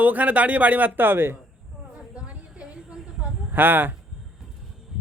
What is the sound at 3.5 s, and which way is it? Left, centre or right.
Speech, right.